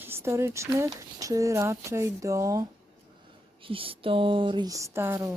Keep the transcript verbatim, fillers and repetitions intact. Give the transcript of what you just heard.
Historycznych, czy raczej do historii.